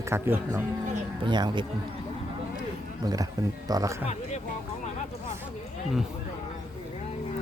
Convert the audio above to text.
คักอยู่เนาะ ไปย่างเล็บ เบิ่งกันนะ เพิ่นต่อราคา